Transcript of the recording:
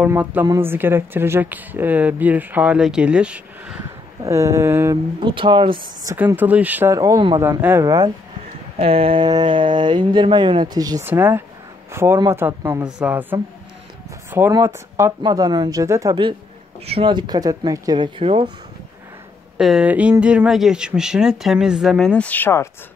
Formatlamanızı gerektirecek bir hale gelir. Bu tarz sıkıntılı işler olmadan evvel indirme yöneticisine format atmamız lazım. Format atmadan önce de tabi şuna dikkat etmek gerekiyor. İndirme geçmişini temizlemeniz şart.